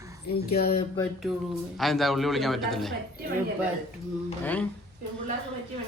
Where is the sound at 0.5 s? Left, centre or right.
Left.